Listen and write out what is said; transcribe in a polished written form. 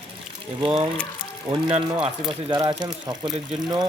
এবং অন্যান্য আশেপাশে যারা আছেন সকলের জন্য।